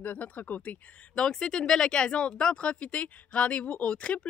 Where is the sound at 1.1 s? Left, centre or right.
Centre.